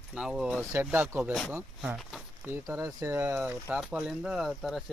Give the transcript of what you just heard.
ನಾವು ಶೆಡ್ ಹಾಕ್ಕೋಬೇಕು. ಈ ಥರ ಟಾರ್ಪಲಿಂದ ಆ ಥರ.